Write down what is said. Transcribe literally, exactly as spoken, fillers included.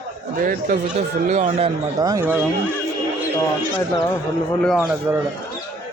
రేట్లు అయితే ఫుల్గా ఉన్నాయన్నమాట ఈ వారం. సో అట్లా ఇట్లా కాదు, ఫుల్ ఫుల్గా ఉన్నాయి ధరలు.